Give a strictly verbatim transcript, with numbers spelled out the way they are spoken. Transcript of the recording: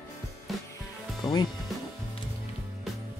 Go in.